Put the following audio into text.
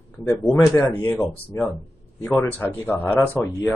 근데 몸에 대한 이해가 없으면 이거를 자기가 알아서 이해.